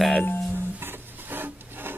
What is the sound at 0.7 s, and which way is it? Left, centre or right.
Rub, right.